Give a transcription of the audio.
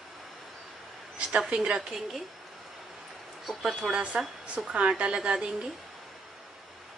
Stuffing रखेंगे, ऊपर थोड़ा सा सूखा आटा लगा देंगे।